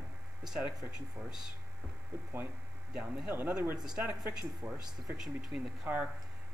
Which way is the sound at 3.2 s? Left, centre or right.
Right.